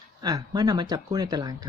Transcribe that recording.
เมื่อนำมาจับคู่ในตาราง